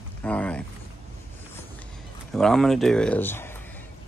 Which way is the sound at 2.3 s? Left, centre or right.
Centre.